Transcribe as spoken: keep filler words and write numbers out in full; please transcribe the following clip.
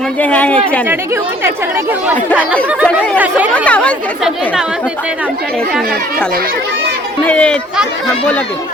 म्हणजे ह्या ह्याच्याने ह्याच्याकडे घेऊ की त्याच्याकडे घेऊ असं झालं. सगळे सोबत आवाज देत सगळेच आवाज देत आहेत आमच्याकडे घ्या. एक मिनिट, चालेल. नाही, हा बोला ते.